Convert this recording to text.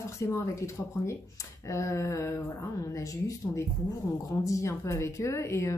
Forcément avec les trois premiers. Voilà, on ajuste, on découvre, on grandit un peu avec eux. Et